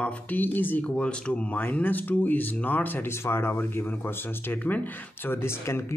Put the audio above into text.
Of t is equals to minus 2 is not satisfied our given question statement. So this can